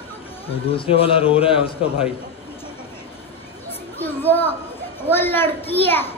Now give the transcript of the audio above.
और दूसरे वाला रो रहा है उसका भाई। वो लड़की है।